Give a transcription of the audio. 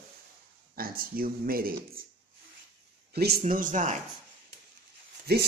And you made it. Please note that this